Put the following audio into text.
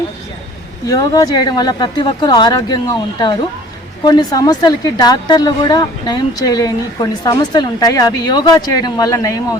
యోగా చేయడం వల్ల ప్రతి ఒక్కరూ ఆరోగ్యంగా ఉంటారు. కొన్ని సమస్యలకి డాక్టర్లు కూడా నయం చేయలేని కొన్ని సమస్యలు ఉంటాయి. అవి యోగా చేయడం వల్ల నయం.